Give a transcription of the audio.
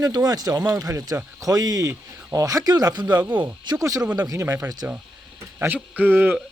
년 동안 진짜 어마어마하게 팔렸죠. 거의 학교도 납품도 하고 쇼코스로 본다면 굉장히 많이 팔렸죠.